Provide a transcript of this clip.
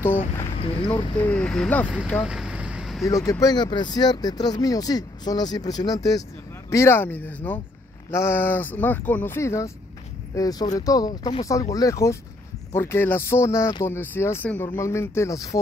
En el norte del África, y lo que pueden apreciar detrás mío, sí, son las impresionantes pirámides, ¿no? Las más conocidas, sobre todo, estamos algo lejos porque la zona donde se hacen normalmente las fotos.